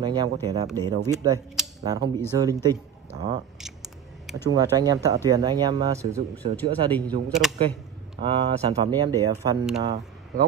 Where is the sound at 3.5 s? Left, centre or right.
Centre.